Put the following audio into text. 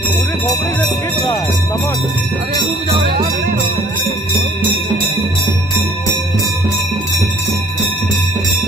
पूरी खोपड़ी से छीट रहा है नमक। अरे रुक जाओ यार।